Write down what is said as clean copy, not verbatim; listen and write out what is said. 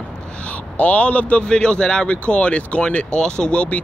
All of the videos that I record is going to also will be